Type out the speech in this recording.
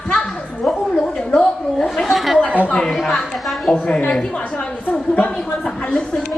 ถ้าสมมติว่าอุ้มรู้เดี๋ยวโลกรู้ไม่ต้องกลัวเดี๋ยวบอกให้ฟังแต่ตอนนี้ โอเค ที่หมอชวาอยู่สรุปคือว่ามีความสัมพันธ์ลึกซึ้งไหม